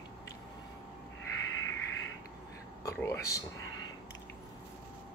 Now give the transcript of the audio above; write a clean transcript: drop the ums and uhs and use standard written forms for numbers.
Croissant.